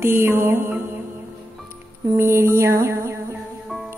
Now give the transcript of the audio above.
ते ओह् मेरियां।